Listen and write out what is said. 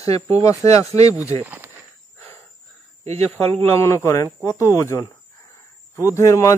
সে প্রবাসে আসলেই বুঝে। এই যে ফলগুলা মনে করেন কত ওজন, রোদের মাঝে।